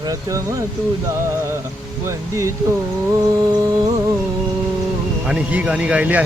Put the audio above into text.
प्रथम तुला वंदितो. आणि ही गाणी गायली.